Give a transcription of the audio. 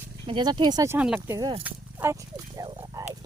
म्हणजे याचा ठेसा छान लागते ग.